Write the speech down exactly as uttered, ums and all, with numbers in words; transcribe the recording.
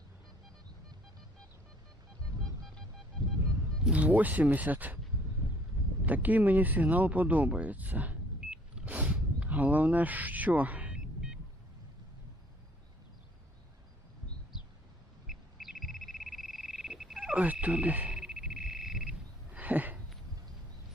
вісімдесят. Такий мені сигнал подобається. Головне, що? Ось туди. Хе.